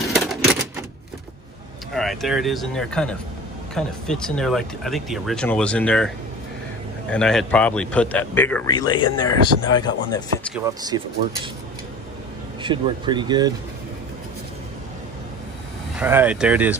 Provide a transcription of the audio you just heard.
All right, there it is in there. Kind of fits in there. Like I think the original was in there, and I had probably put that bigger relay in there. So now I got one that fits. Go up to see if it works. Should work pretty good. All right, there it is.